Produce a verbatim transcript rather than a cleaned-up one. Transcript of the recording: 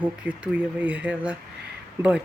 Квітує вейгела. Бачу.